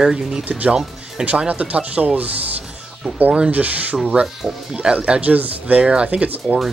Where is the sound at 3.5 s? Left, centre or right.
Right.